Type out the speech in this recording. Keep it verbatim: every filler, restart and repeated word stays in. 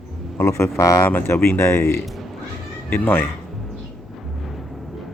เพราะรถไฟฟ้ามันจะวิ่งได้ นิดหน่อย